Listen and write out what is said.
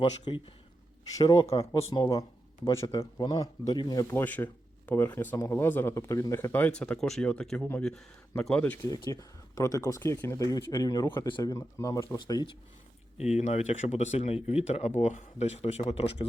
Важкий. Широка основа, бачите, вона дорівнює площі поверхні самого лазера, тобто він не хитається. Також є отакі гумові накладочки, які проти ковзки, які не дають рівню рухатися, він намертво стоїть. І навіть якщо буде сильний вітер або десь хтось його трошки